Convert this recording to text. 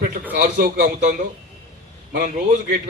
Car సోకు అమ్ముతుందో మనం రోజు గేట్.